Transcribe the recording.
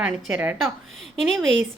കാണിച്ചു തരാം കേട്ടോ. ഇനി വേസ്റ്റ്.